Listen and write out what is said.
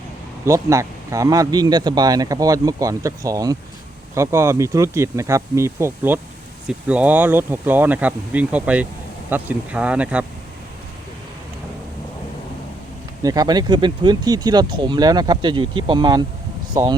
รถหนักสามารถวิ่งได้สบายนะครับ เพราะว่าเมื่อก่อนเจ้าของ เขาก็มีธุรกิจนะครับ มีพวกรถ 10 ล้อรถ 6 ล้อนะครับ วิ่งเข้าไปรับสินค้านะครับ นี่ครับอันนี้คือเป็นพื้นที่ที่เราถมแล้วนะครับ จะอยู่ที่ประมาณ